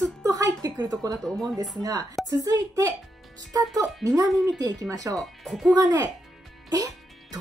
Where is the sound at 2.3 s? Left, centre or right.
Right.